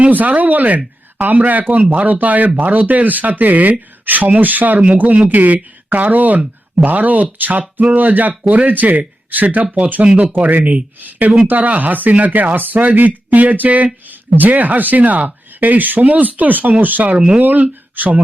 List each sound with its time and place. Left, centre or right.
0.1 s speech: right
14.1 s speech: right
17.2 s speech: right
17.4 s speech: right